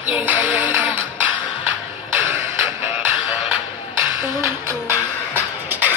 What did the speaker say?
Yeah. Ooh, ooh.